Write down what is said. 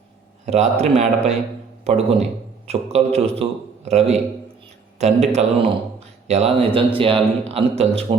రాత్రి మేడపై పడుకుని చుక్కలు చూస్తూ రవి తండ్రి కలలను ఎలా నిజం చేయాలి అని తలుచుకుంటాడు.